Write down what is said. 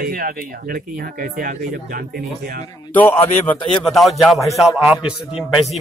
लड़की यहाँ कैसे आ गई जब जानते नहीं थे आप? तो अब ये बताओ जा भाई साहब, आप स्थिति में वैसी।